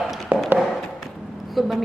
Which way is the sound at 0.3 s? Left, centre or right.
Right.